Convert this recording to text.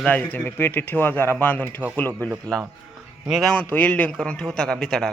दाजी, तुम्ही पेटी ठेवा जरा, बांधून ठेवा कुलूप बिलूप लावून. मी काय म्हणतो, एल्डिंग करून ठेवता का भितडा?